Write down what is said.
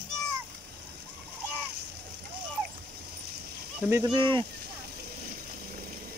Tabi, tabi.